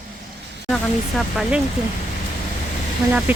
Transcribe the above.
Na kami sa palengke. Malapit.